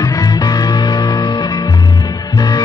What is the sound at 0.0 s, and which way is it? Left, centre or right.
Music, left.